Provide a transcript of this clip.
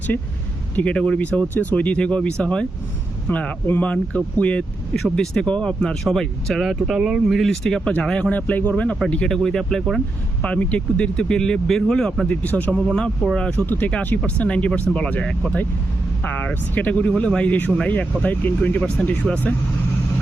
D category visa হচ্ছে, Saudi থেকেও visa হয়, ওমান, কুয়েত এসব দেশ থেকেও আপনার সবাই যারা total middle east থেকে আপনার যারা এখন অ্যাপ্লাই করবেন, আপনার ডি ক্যাটাগরিতে অ্যাপ্লাই করেন, পারমিটটা একটু দেরিতে বের হলেও আপনাদের ভিসার সম্ভাবনা পুরো 70 থেকে 80%, 90% বলা যায় এক কথায়। আর সি ক্যাটাগরি হলে ভাই রেশু নাই, এক কথায় 10-20% ইস্যু আছে।